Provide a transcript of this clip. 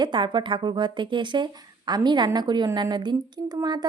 তারপর ঠাকুর ঘর থেকে এসে আমি রান্না করি অন্যান্য দিন, কিন্তু মা তো।